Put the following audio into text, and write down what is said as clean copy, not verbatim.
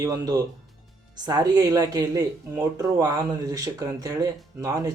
ಈ ಒಂದು ಸಾರಿಗೆ ಇಲಾಖೆಯಲ್ಲಿ ಮೋಟ್ರು ವಾಹನ ನಿರೀಕ್ಷಕರು ಅಂತೇಳಿ ನಾನ್.